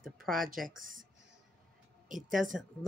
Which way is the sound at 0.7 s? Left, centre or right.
Right.